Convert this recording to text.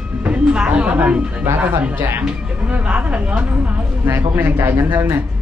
Ba cái phần trạng. Này phút này thằng chạy nhanh hơn này.